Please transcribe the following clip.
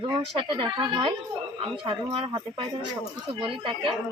সাধুমার সাথে দেখা হয়, আমি সাধুমার হাতে পায়ে ধরে সব কিছু বলি তাকে।